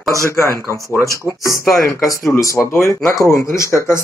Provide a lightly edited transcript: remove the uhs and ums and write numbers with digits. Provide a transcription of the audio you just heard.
Поджигаем конфорочку, ставим кастрюлю с водой, накроем крышкой.